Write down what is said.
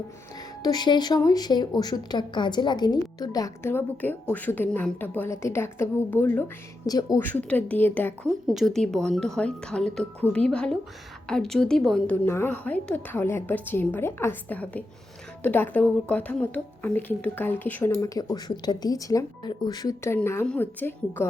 তো সেই সময় সেই ওষুধটা কাজে লাগেনি। তো ডাক্তারবাবুকে ওষুধের নামটা বলাতে ডাক্তারবাবু বলল যে ওষুধটা দিয়ে দেখো, যদি বন্ধ হয় তাহলে তো খুবই ভালো, আর যদি বন্ধ না হয় তো তাহলে একবার চেম্বারে আসতে হবে। তো ডাক্তারবাবুর কথা মতো আমি কিন্তু কালকে সোনামাকে ওষুধটা দিয়েছিলাম, আর ওষুধটার নাম হচ্ছে।